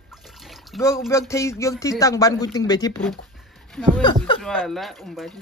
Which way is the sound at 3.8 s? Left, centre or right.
Centre.